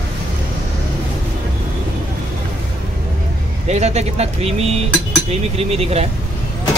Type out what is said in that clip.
देख सकते हैं कितना creamy creamy creamy दिख रहा है।